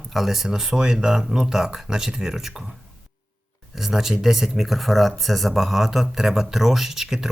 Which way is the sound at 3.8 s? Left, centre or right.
Centre.